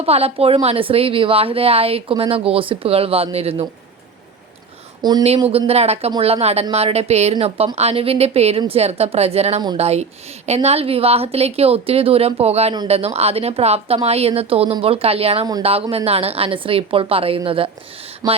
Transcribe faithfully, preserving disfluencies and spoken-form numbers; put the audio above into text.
പലപ്പോഴും അനുശ്രീ വിവാഹിതയായേക്കുമെന്ന ഗോസിപ്പുകൾ വന്നിരുന്നു. ഉണ്ണി മുകുന്ദനടക്കമുള്ള നടന്മാരുടെ പേരിനൊപ്പം അനുവിന്റെ പേരും ചേർത്ത് പ്രചരണമുണ്ടായി. എന്നാൽ വിവാഹത്തിലേക്ക് ഒത്തിരി ദൂരം പോകാനുണ്ടെന്നും അതിന് പ്രാപ്തമായി എന്ന് തോന്നുമ്പോൾ കല്യാണം ഉണ്ടാകുമെന്നാണ് അനുശ്രീ ഇപ്പോൾ പറയുന്നത്.